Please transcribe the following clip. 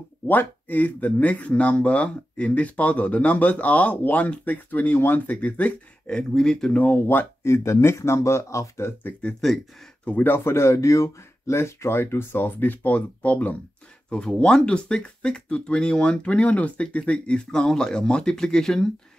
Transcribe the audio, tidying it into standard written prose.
What is the next number in this puzzle? The numbers are 1, 6, 21, 66, and we need to know what is the next number after 66. So without further ado, let's try to solve this problem. So for 1 to 6, 6 to 21, 21 to 66, it sounds like a multiplication.